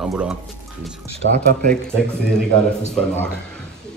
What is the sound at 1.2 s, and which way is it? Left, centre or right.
Speech, right.